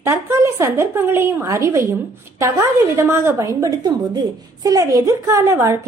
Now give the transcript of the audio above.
தற்கால சந்தர்ப்பங்களையும் அறிவையும் தகாத விதமாக பயன்படுத்தும் போது சிலர் எதிர்கால வாழ்க்கை.